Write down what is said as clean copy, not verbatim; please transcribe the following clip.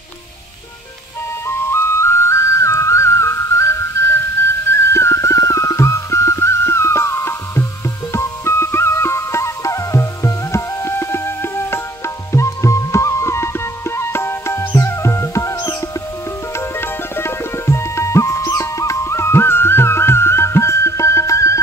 (no speech)